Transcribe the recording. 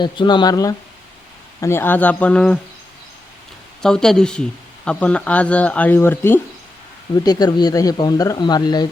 चुना मारला आणि आज आपण चौथ्या दिवशी आपण आज आळीवरती विटेकर विजेता हे पावडर मारलेले आहे.